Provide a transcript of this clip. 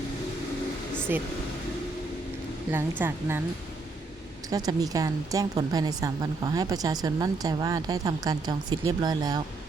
เสร็จ หลังจากนั้น ก็จะมีการแจ้งผลภายใน 3 วันขอให้ประชาชนมั่นใจว่าได้ทำการจองสิทธิ์เรียบร้อยแล้ว